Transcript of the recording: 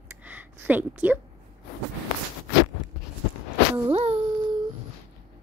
Thank you. Hello.